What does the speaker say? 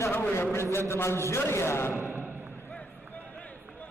Representing Algeria.